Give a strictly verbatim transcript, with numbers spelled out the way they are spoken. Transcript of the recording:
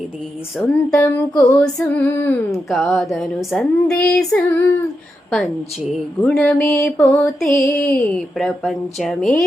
సొంతం కోసం కాదను సందేశం, పంచే గుణమే పోతే ప్రపంచమే.